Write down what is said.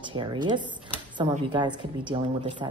Sagittarius. Some of you guys could be dealing with a